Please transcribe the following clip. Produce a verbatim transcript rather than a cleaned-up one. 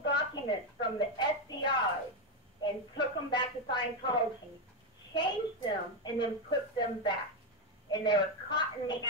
Documents from the F B I and took them back to Scientology, changed them, and then put them back. And they were caught in the